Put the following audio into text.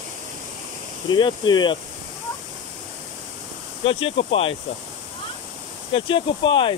Привет, привет. Скачи, купайся. Скачи, купайся.